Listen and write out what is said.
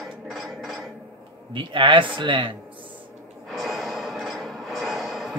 The Asslands.